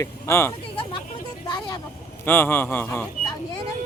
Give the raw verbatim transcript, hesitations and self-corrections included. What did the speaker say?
ಹಾಂ. ಈಗ ಮಕ್ಳಿಗೆ ದಾರಿ ಆಗ್ಬೇಕು. ಹಾಂ ಹಾಂ ಹಾಂ ಹಾಂ. ಏನಂತ.